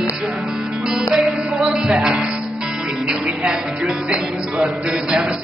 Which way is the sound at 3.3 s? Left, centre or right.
Centre.